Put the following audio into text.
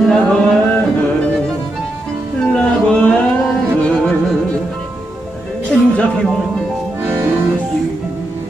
La bohème, la bohème, et nous avions tous dû.